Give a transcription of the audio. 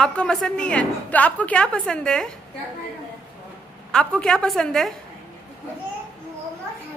आपको पसंद नहीं है तो आपको क्या पसंद है? आपको क्या पसंद है?